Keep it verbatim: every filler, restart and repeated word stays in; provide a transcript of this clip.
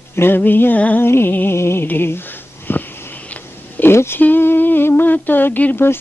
રવિયાણી રે. એ છે માતા ગીર્ભ.